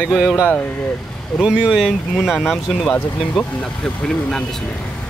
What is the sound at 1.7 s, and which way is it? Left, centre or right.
Speech, centre.